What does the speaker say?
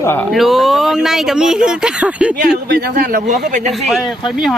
ลุงในก็มีคือกัน เมียก็เป็นจังซั่นแล้วผัวก็เป็นจังซี่ ข่อยมีห